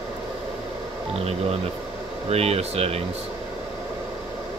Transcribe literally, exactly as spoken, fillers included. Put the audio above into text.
And then I go into radio settings.